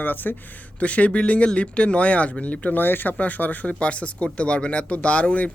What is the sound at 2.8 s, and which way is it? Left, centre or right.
Speech, left.